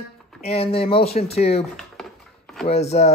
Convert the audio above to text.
And the emulsion tube was